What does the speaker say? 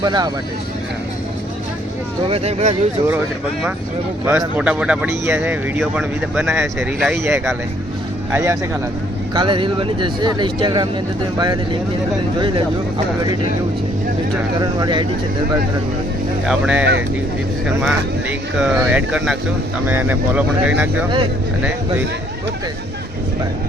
બનાવવા માટે. તો હવે તમે બધા જોઈ શકો. દોરો છે પગમાં. બસ, ફોટા ફોટા પડી ગયા છે, વિડીયો પણ બનાવ્યા છે. રીલ આવી જાય કાલે. આજે આવશે, કાલે આવશે? કાલે રીલ બની જશે, એટલે ઇન્સ્ટાગ્રામની અંદર તમે બાયોની લિંકની અંદર તમે જોઈ લેજો આપણું એડિટિંગ કેવું છે. મિસ્ટર કરણવાળી આઈડી છે, દરબાર કરણવાળી. આપણે ડિસ્ક્રિપ્શનમાં લિંક એડ કરી નાખશું, તમે એને ફોલો પણ કરી નાખજો અને જોઈ લેજો. Okay, bye.